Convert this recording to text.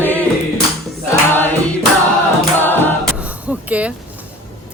Okay.